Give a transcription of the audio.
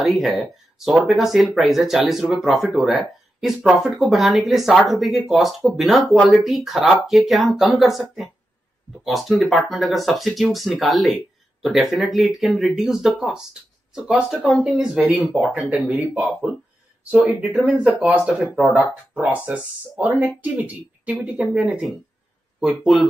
रही है, 100 रुपए का सेल प्राइस है, 40 रुपए प्रॉफिट हो रहा है, इस प्रॉफिट को बढ़ाने के लिए 60 रुपए के कॉस्ट को बिना क्वालिटी खराब किए क्या हम कम कर सकते हैं? तो कॉस्टिंग डिपार्टमेंट अगर सब्स्टिट्यूट्स निकाल ले तो definitely it can reduce the cost. So cost accounting is very important and very powerful. So it determines the cost of a product, process or an activity. Activity can be anything. कोई पुल।